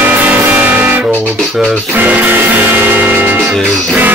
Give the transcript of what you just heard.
I told her such is.